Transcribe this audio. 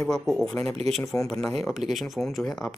वो आपको offline application form भरना है। एप्लीकेशन फॉर्म जो है आप।